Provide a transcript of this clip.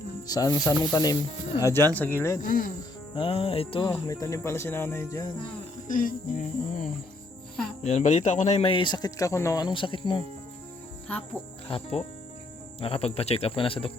Saan mong tanim? Ah, dyan, sa gilid. Ah, ito. May tanim pala si nanay dyan. Mm. Yan, balita ko na may sakit ka kuno. Anong sakit mo? Hapo. Hapo? Nakapagpa-check up ka na sa doktor.